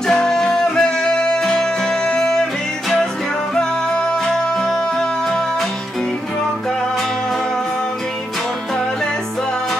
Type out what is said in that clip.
Escúchame, mi Dios Jehová, mi roca, mi fortaleza.